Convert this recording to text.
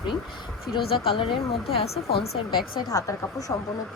Print, ফিরোজা কালারের মধ্যে আছে। Front side, back side, হাতার কাপড় সম্পূর্ণ।